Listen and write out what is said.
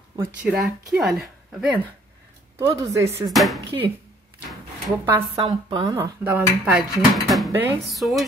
Vou tirar aqui, olha, tá vendo? Todos esses daqui, vou passar um pano, ó, dar uma limpadinha, que tá bem sujo.